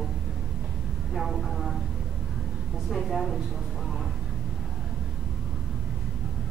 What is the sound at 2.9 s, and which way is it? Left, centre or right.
Speech, centre.